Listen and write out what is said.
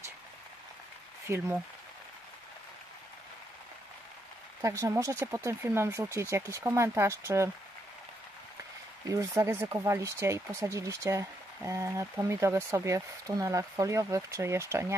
Filmu. Także możecie pod tym filmem wrzucić jakiś komentarz, czy już zaryzykowaliście i posadziliście pomidory sobie w tunelach foliowych, czy jeszcze nie.